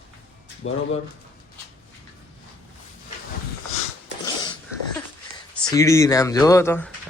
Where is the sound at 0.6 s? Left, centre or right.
Left.